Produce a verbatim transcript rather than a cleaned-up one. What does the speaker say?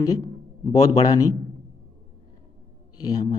बहुत बड़ा नहीं, ये हमारा।